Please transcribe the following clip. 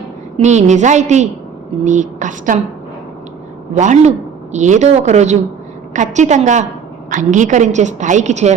నీ నిజాయితీ, నీ కష్టం వాళ్ళు ఏదో ఒకరోజు ఖచ్చితంగా అంగీకరించే స్థాయికి.